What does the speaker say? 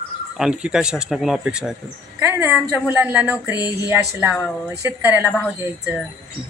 आणखी काय शासनाकडून अपेक्षा आहे का? काय नाही, आमच्या मुलांना नोकरी ही अशी लावावं, शेतकऱ्याला भाव द्यायचं.